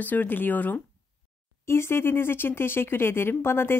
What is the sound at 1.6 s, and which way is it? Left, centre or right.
A woman's voice, left.